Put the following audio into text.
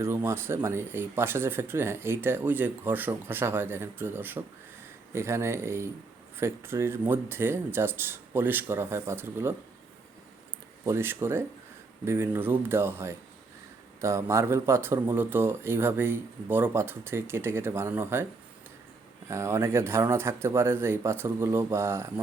Room আছে, মানে এই পাশে যে ফ্যাক্টরি, হ্যাঁ এইটা ওই যে ঘষা হয় দেখেন প্রিয় দর্শক, এখানে এই ফ্যাক্টরির মধ্যে জাস্ট পলিশ করা হয়, পাথরগুলো পলিশ করে বিভিন্ন রূপ দেওয়া হয়। তা মার্বেল পাথর মূলত এইভাবেই বড় পাথর থেকে কেটে কেটে বানানো হয়। অনেকের ধারণা থাকতে পারে যে এই পাথরগুলো বা।